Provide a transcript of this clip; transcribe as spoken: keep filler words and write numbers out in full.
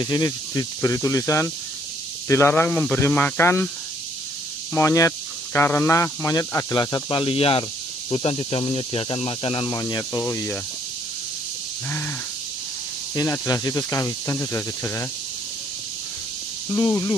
Di sini diberi tulisan dilarang memberi makan monyet karena monyet adalah satwa liar. Hutan tidak menyediakan makanan monyet. Oh iya. Nah, ini adalah situs Kawitan, saudara-saudara. Lulu.